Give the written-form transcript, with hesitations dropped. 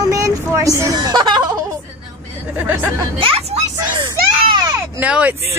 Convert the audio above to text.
Cinnamon for cinnamon. No. Cinnamon for cinnamon. That's what she said! No, it's